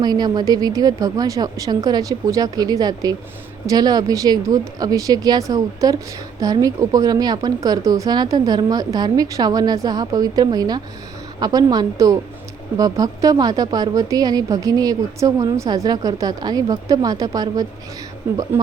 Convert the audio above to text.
महिन्यामध्ये विधिवत भगवान शंकराची पूजा केली जाते. जल अभिषेक, दूध अभिषेक यासह उत्तर धार्मिक उपक्रमे आपण करतो. सनातन धर्म धार्मिक श्रावणाचा हा पवित्र महिना आपण मानतो. भक्त माता पार्वती आणि भगिनी एक उत्सव म्हणून साजरा करतात आणि भक्त माता पार्वती.